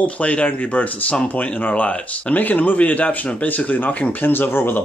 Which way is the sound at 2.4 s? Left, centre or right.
Left.